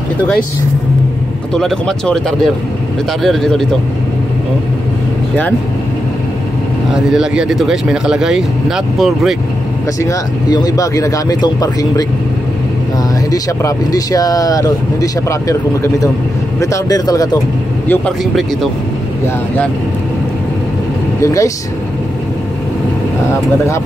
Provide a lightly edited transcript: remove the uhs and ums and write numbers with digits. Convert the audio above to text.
Ito guys, katulad ng Komatsu, retarder. Retarder dito. Oh. Yan. Nilalagyan dito guys, may nakalagay not for brake. Kasi nga yung iba ginagamit tong parking brake. Hindi siya proper kung gagamitin. Retarder talaga to. Yung parking brake ito. Yan, yan. Yun guys. Magandang hapon.